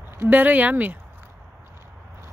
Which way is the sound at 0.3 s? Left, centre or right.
Right.